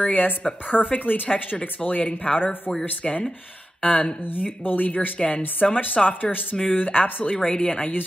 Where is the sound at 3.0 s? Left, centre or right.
Centre.